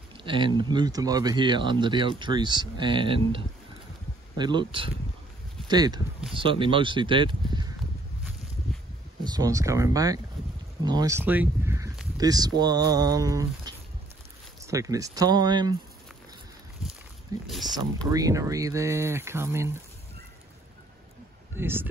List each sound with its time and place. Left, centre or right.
0.2 s speech: centre
9.2 s speech: centre
17.5 s speech: centre
18.1 s speech: centre
21.5 s speech: centre